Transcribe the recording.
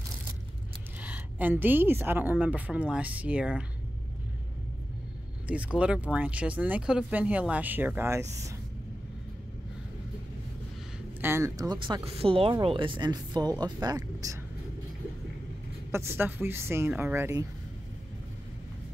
And these, I don't remember from last year. These glitter branches, and they could have been here last year, guys. And it looks like floral is in full effect. But stuff we've seen already.